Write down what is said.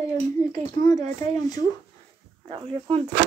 Quelqu'un de la taille en dessous. Alors je vais prendre.